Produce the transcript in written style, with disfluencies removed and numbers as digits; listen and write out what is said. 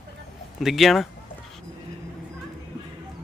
दिख गया ना?